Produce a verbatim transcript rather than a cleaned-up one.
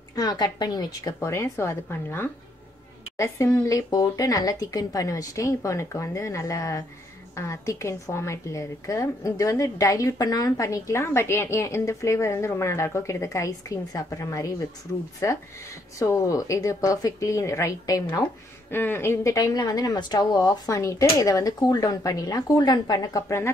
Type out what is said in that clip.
Cut பண்ணி வச்சுக்க போகிறேன். ஸோ அது பண்ணலாம். நல்லா சிம்லேயே போட்டு நல்லா திக்கன் பண்ண வச்சுட்டேன். இப்போ எனக்கு வந்து நல்லா திக்கன் ஃபார்மேட்டில் இருக்குது. இது வந்து டைல்யூட் பண்ணாலும் பண்ணிக்கலாம். பட் இந்த ஃப்ளேவர் வந்து ரொம்ப நல்லாயிருக்கும், கிட்டத்தட்ட ஐஸ்கிரீம் சாப்பிட்ற மாதிரி with fruits. So இது perfectly right time now. இந்த டைமில் வந்து நம்ம ஸ்டவ் ஆஃப் பண்ணிவிட்டு இதை வந்து கூல் டவுன் பண்ணிடலாம். கூல் டவுன் பண்ணக்கப்புறம் தான்.